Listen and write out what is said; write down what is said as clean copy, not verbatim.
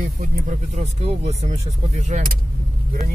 По Днепропетровской области мы сейчас подъезжаем к границе.